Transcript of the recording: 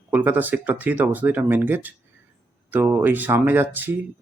Kolkata sector 3-তে অবস্থিত, এটা main gate. তো এই সামনে যাচ্ছি।